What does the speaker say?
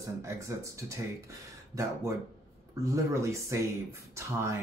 And exits to take that would literally save time.